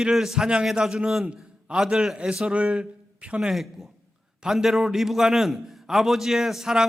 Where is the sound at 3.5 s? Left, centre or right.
Centre.